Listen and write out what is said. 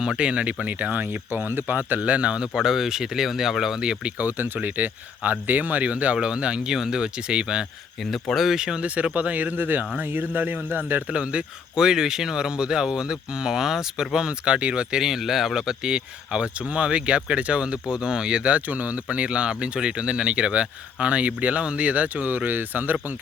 மட்டும் என்னடி பண்ணிட்டான்? இப்போ வந்து பார்த்தல்ல, நான் வந்து புடவை விஷயத்துலேயே வந்து அவளை வந்து எப்படி கவுத்தேன்னு சொல்லிட்டு, அதே மாதிரி வந்து அவளை வந்து அங்கேயும் வந்து வச்சு செய்வேன். இந்த புடவை விஷயம் வந்து சிறப்பாக தான் இருந்தது. ஆனால் இருந்தாலையும் வந்து அந்த இடத்துல வந்து கோயில் விஷயம்னு வரும்போது அவள் வந்து மாஸ் பெர்ஃபார்மன்ஸ் காட்டிடுவா, தெரியும் இல்லை அவளை பற்றி. அவள் சும்மாவே கேப் கிடைச்சா வந்து போதும், ஏதாச்சும் ஒன்று வந்து பண்ணிடலாம் அப்படின்னு சொல்லிட்டு வந்து நினைக்கிறவ. ஆனால் இப்படியெல்லாம் வந்து ஏதாச்சும் ஒரு சந்தர்ப்பம்.